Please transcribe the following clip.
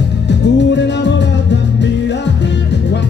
Una enamorada mira.